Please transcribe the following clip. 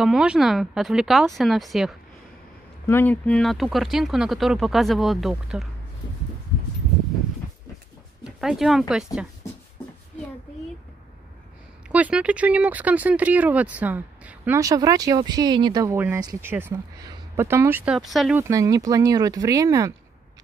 Можно, отвлекался на всех, но не на ту картинку, на которую показывала доктор. Пойдем, Костя. Кость, ну ты что, не мог сконцентрироваться? Наша врач, я вообще ей недовольна, если честно. Потому что абсолютно не планирует время.